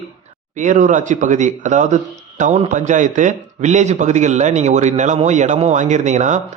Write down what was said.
பேரூராட்சி பகுதி, அதாவது டவுன் பஞ்சாயத்து, வில்லேஜ் பகுதிகளில் நீங்கள் ஒரு நிலமோ இடமோ வாங்கியிருந்தீங்கன்னா.